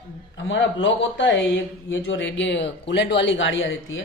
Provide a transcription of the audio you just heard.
हमारा ब्लॉक होता है ये जो रेडियो कूलेंट वाली गाड़ियाँ रहती है।